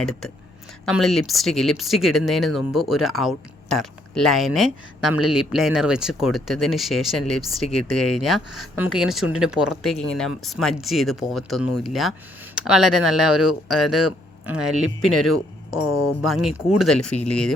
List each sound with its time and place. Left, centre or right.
0.0 s speech: centre
9.2 s speech: left
9.5 s speech: centre
13.9 s speech: left
16.2 s speech: centre